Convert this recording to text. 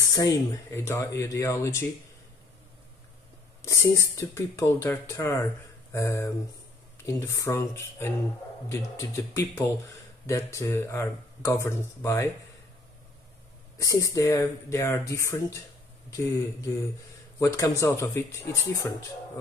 Same ideology, since the people that are in the front and the people that are governed by, since they are different, the what comes out of it, it's different.